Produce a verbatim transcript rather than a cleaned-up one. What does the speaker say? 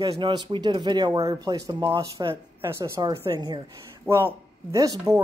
You guys noticed we did a video where I replaced the MOSFET S S R thing here. Well, this board